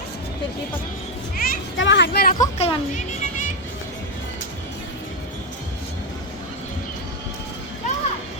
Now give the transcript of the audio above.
તમારા હાથમાં રાખો, કઈ વાંધો નહીં.